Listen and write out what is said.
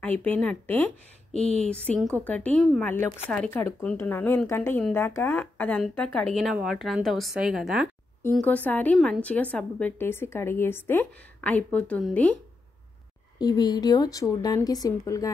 అయిపోయినట్టే. ఈ సింక్ ఒకటి మళ్ళీ ఒకసారి కడుక్కుంటున్నాను, ఎందుకంటే ఇందాక అదంతా కడిగిన వాటర్ అంతా వస్తాయి కదా, ఇంకోసారి మంచిగా సబ్బు పెట్టేసి కడిగేస్తే అయిపోతుంది. ఈ వీడియో చూడడానికి సింపుల్గా.